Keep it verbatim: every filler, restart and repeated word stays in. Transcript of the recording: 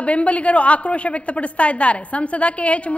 ಬೆಂಬಲಿಗರು ಆಕ್ರೋಶ ವ್ಯಕ್ತಪಡಿಸ್ತಾ ಇದ್ದಾರೆ. ಸಂಸದ ಕೆಎಚ್.